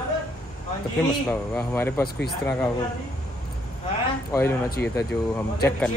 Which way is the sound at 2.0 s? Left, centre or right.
Left.